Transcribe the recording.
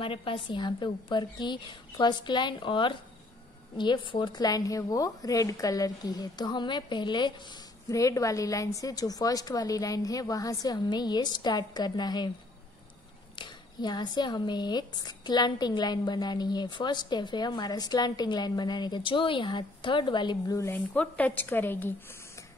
हमारे पास यहाँ पे ऊपर की फर्स्ट लाइन और ये फोर्थ लाइन है वो रेड कलर की है। तो हमें पहले रेड वाली लाइन से जो फर्स्ट वाली लाइन है वहाँ से हमें ये स्टार्ट करना है। यहाँ से हमें एक स्लांटिंग लाइन बनानी है। फर्स्ट स्टेप है हमारा स्लांटिंग लाइन बनाने का, जो यहाँ थर्ड वाली ब्लू लाइन को टच करेगी।